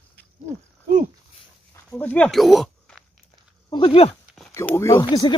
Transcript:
पंकज भैया। क्या हुआ? पंकज भैया। क्या हुआ भैया? किसी के।